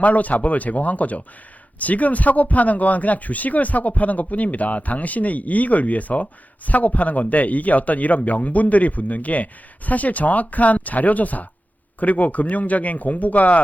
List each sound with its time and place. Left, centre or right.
0.0 s a man's voice: left